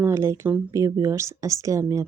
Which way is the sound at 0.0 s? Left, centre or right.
Right.